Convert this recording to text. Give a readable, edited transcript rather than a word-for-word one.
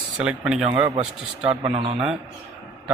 Select பண்ணிக்கோங்க. First start பண்ணணுன்னு.